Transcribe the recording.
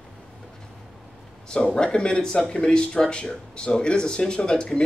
So recommended subcommittee structure. So it is essential that the